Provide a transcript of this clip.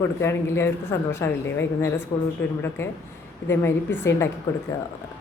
കൊടുക്കുകയാണെങ്കിൽ അവർക്ക് സന്തോഷമാവില്ലേ? വൈകുന്നേരം സ്കൂൾ വിട്ട് വരുമ്പോഴൊക്കെ ഇതേമാതിരി പിസ്സ ഉണ്ടാക്കി കൊടുക്കുക.